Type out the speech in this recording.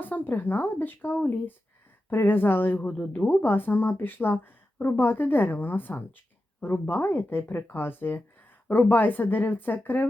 Пригнала бичка у ліс, прив'язала його до дуба, а сама пішла рубати дерево на саночки. Рубає та й приказує: "Рубайся, деревце криве".